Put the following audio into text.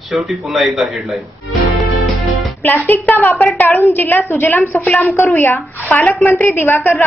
शेवटी पुन्हा एकदा हेडलाईन. प्लास्टिकचा वापर टाळून जिल्हा सुजलाम सुफलाम करूया, पालकमंत्री दिवाकर.